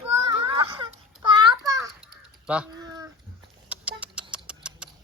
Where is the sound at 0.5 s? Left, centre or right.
Centre.